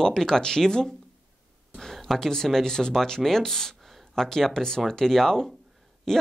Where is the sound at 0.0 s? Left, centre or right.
Centre.